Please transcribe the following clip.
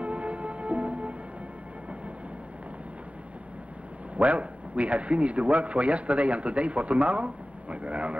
Well, we have finished the work for yesterday and today for tomorrow. We go down the